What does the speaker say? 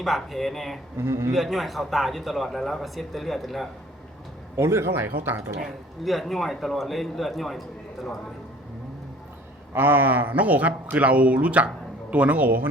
บาดแผลแน่ อือฮึ เลือดย่อยเข้าตาอยู่ตลอดแล้วเราก็เซ็ตแต่เลือดไปแล้ว โอ้เลือดเขาไหลเข้าตาตลอด แม่นเลือดย่อยตลอดเลยเลือดย่อยตลอดเลย น้องโอครับ คือเรารู้จักตัวน้องโอ